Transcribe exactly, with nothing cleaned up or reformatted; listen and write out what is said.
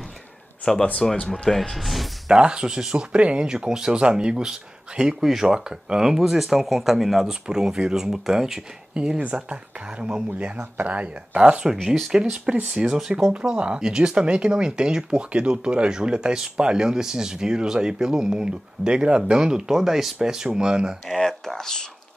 Saudações, mutantes! Tarso se surpreende com seus amigos Rico e Joca. Ambos estão contaminados por um vírus mutante e eles atacaram uma mulher na praia. Tarso diz que eles precisam se controlar. E diz também que não entende por que doutora Júlia está espalhando esses vírus aí pelo mundo, degradando toda a espécie humana. É, Tarso.